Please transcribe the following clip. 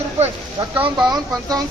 रुपये, 51, 52, 55.